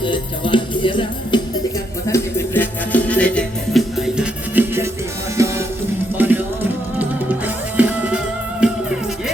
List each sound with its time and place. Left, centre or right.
0.0 s music: centre
2.0 s music: centre